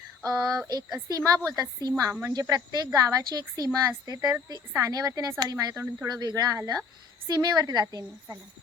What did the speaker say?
एक सीमा बोलतात, सीमा म्हणजे प्रत्येक गावाची एक सीमा असते, तर ती सानेवरती नाही, सॉरी, माझ्या तोंडून थोडं वेगळं आलं, सीमेवरती जाते मी. चला.